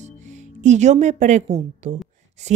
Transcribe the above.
Y yo me pregunto si